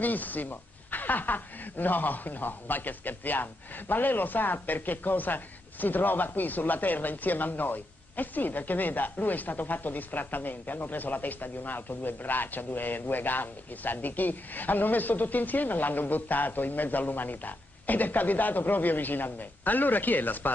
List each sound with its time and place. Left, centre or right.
0.0 s a woman's voice: left